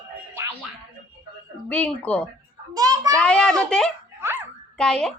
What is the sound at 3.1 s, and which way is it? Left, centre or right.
Speech, centre.